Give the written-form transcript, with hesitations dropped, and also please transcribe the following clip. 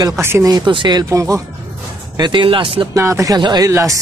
Kasi na itong cellphone ko. Ito yung last lap natin, ay last.